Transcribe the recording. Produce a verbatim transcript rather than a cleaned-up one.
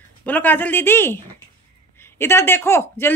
बोलो काजल दीदी इधर देखो जल्दी।